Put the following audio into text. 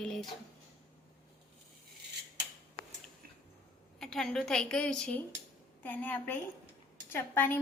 લઈશું. આ ઠંડુ થઈ ગયું છે, તેને આપણે ચપ્પાની